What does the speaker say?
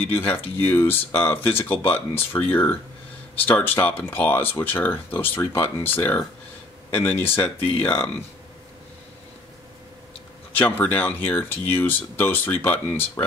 You do have to use physical buttons for your start, stop, and pause, which are those three buttons there. And then you set the jumper down here to use those three buttons.